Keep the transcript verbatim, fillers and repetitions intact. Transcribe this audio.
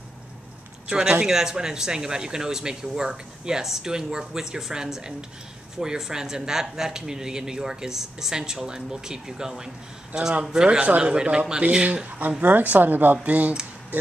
Sure, and I think that's what I'm saying about you can always make your work. Yes, doing work with your friends and for your friends, and that, that community in New York is essential and will keep you going. Just And I'm very excited figure out another way to make money. about being, I'm very excited about being.